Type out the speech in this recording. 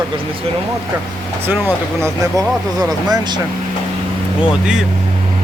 Також не свиноматка. Свиноматок у нас небагато, зараз менше. От, і